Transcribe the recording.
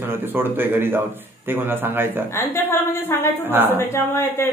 होते सोडतोय घरी जाऊन, ते कोणाला सांगायचं. आणि ते खरं म्हणजे सांगायचं नसतं, त्याच्यामुळे ते.